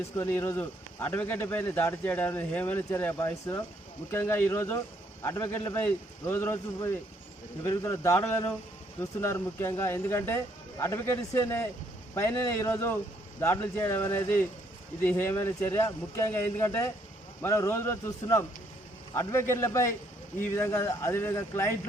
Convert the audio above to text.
తీసుకొని ఈరోజు అడ్వకేట్లపై దాడి చేయడాన్ని హేమైన చర్య భావిస్తున్నాం. ముఖ్యంగా ఈరోజు అడ్వకేట్లపై రోజు రోజు పెరుగుతున్న దాడులను చూస్తున్నారు. ముఖ్యంగా ఎందుకంటే అడ్వకేట్స్ పైన ఈరోజు దాడులు చేయడం అనేది ఇది హేమైన చర్య. ముఖ్యంగా ఎందుకంటే మనం రోజు రోజు చూస్తున్నాం అడ్వకేట్లపై ఈ విధంగా, అదేవిధంగా క్లయింట్లు.